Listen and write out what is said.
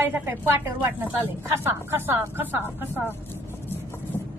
सकाळी पाट्यावर वाटणं चालू, खसा खसा खसा खसा.